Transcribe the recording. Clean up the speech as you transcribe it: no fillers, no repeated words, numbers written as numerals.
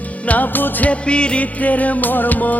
না বুঝে পীড়িতের মর্ম।